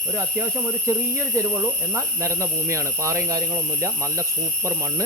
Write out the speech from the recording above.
ഒരു അത്യാവശ്യം ഒരു ചെറിയൊരു ചെരുവുള്ളൂ, എന്നാൽ നിരന്ന ഭൂമിയാണ്. പാറയും കാര്യങ്ങളൊന്നുമില്ല. നല്ല സൂപ്പർ മണ്ണ്.